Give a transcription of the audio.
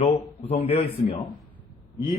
구성되어 있으며 이.